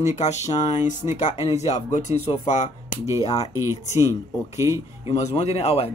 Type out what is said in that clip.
Sneakershine, sneaker energy I've gotten so far, they are 18. Okay, you must be wondering how I